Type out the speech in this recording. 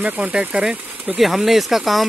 हमें कांटेक्ट करें, क्योंकि हमने इसका काम।